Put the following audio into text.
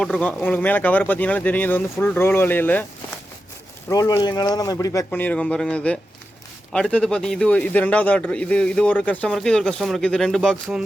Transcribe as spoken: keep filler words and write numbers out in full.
போட்டிருக்கோம். உங்களுக்கு மேலே கவர் பார்த்தீங்கன்னா தெரியும், இது வந்து ஃபுல் ரோல் வளையல். ரோல் வளையல்னால தான் நம்ம இப்படி பேக் பண்ணியிருக்கோம் பாருங்கள். இது அடுத்தது பார்த்தீங்க, இது இது ரெண்டாவது ஆர்டர். இது இது ஒரு கஸ்டமருக்கு, இது ஒரு கஸ்டமருக்கு. இது ரெண்டு பாக்ஸ் வந்து.